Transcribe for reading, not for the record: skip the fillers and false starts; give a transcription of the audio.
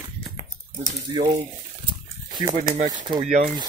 This is the old Cuba, New Mexico Young's.